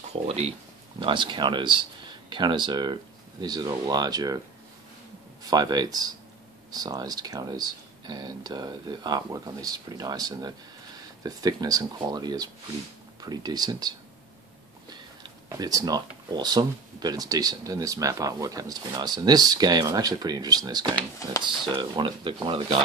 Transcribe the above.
Quality, nice counters. Counters are, these are the larger 5/8 sized counters, and the artwork on these is pretty nice, and the thickness and quality is pretty decent. It's not awesome, but it's decent, and this map artwork happens to be nice. And this game, I'm actually pretty interested in this game. That's one of the guys.